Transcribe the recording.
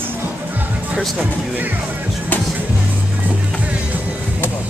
Personal viewing.